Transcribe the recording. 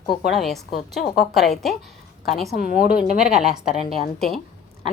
ఎక్కువ కూడా వేసుకోవచ్చు. ఒక్కొక్కరైతే కనీసం 3 ఎండుమిరగాయలు వేస్తారండి అంతే.